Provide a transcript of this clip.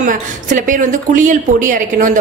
சில பேர் வந்து குளியல் பொடி அரைக்கணும், இந்த